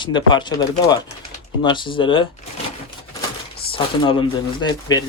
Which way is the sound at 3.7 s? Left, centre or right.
Centre.